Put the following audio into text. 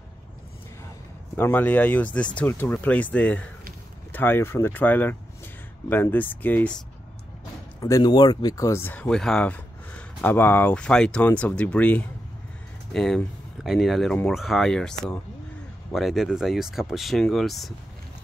Normally I use this tool to replace the tire from the trailer, but in this case it didn't work because we have about 5 tons of debris and I need a little more higher. So what I did is I used a couple shingles.